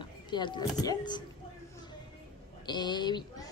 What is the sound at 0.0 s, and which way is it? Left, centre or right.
Speech, centre.